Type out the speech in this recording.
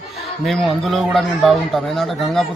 మేము అందులో కూడా మేము బాగుంటాం. ఏంటంటే గంగాపుత్ర.